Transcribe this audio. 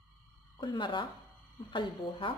كل مرة نقلبوها.